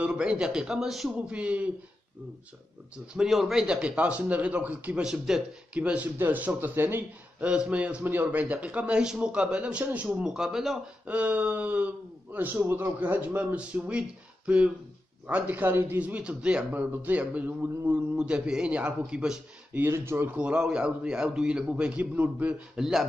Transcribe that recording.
40 دقيقة، ما نشوفوا في 48 دقيقة، شفنا غير كيفاش بدا الشوط الثاني. 48 دقيقة ماهيش مقابله، مش نشوف مقابله. نشوفوا دروك هجمة من السويد في عند carré 18 تضيع، المدافعين يعرفوا كيفاش يرجعوا الكره ويعاودوا يلعبوا فيها، يبنوا اللعب.